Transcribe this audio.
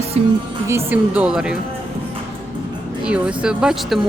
8 доларів. І ось, бачите,